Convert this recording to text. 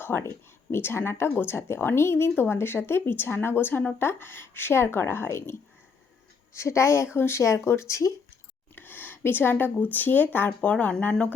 ঘরে বিছানাটা গোছাতে। অনেক দিন তোমাদের সাথে বিছানা গোছানোটা শেয়ার করা হয়নি, সেটাই এখন শেয়ার করছি। বিছানাটা গুছিয়ে তারপর অন্যান্য।